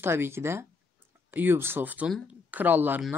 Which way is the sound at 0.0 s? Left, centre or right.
Right.